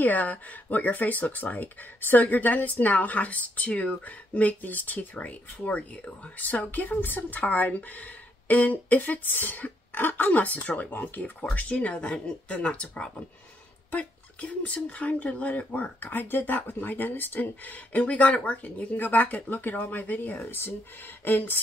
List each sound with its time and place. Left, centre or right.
0.0 s speech: left